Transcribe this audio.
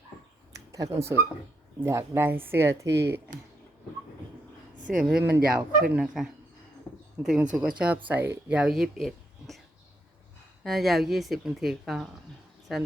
ถ้าคุณสุอยากได้เสื้อที่มันยาวขึ้นนะคะ บางทีคุณสุก็ชอบใส่ยาว21ถ้ายาว20บางทีก็ สั้น